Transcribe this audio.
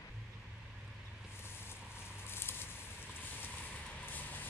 (no speech)